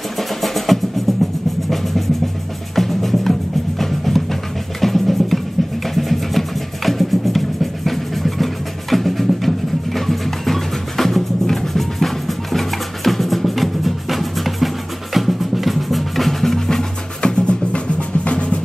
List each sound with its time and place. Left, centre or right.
0.2 s music: centre
17.2 s music: left